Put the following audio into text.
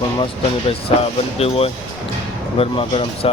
પણ મસ્તની ભાઈ ચા બનતી હોય, ગરમા ગરમ ચા.